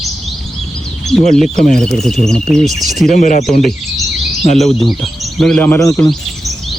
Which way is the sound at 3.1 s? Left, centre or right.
Left.